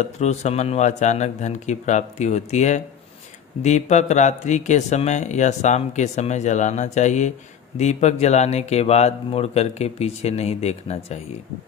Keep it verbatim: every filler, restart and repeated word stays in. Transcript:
शत्रु समन व अचानक धन की प्राप्ति होती है। दीपक रात्रि के समय या शाम के समय जलाना चाहिए। दीपक जलाने के बाद मुड़ करके पीछे नहीं देखना चाहिए।